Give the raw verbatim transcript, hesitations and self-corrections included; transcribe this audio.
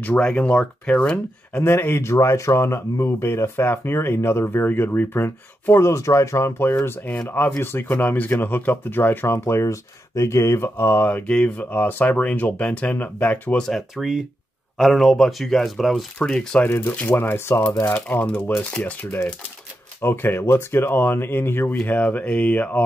Dragonlark Perrin, and then a Drytron Mu Beta Fafnir, another very good reprint for those Drytron players. And obviously Konami's going to hook up the Drytron players. They gave uh, gave uh, Cyber Angel Benten back to us at three. I don't know about you guys, but I was pretty excited when I saw that on the list yesterday. Okay, let's get on in here. We have a